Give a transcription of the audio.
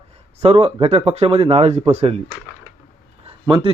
सर्व घटक पक्षामध्ये नाराजी पसरली. मंत्री.